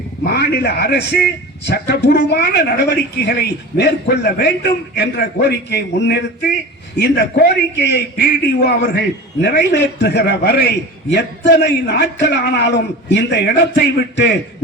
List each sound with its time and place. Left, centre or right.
0.3 s a man's voice: left